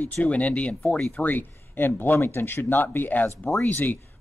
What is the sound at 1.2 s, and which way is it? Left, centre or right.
Speech, left.